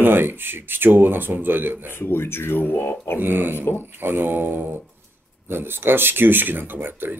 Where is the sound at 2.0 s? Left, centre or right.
Left.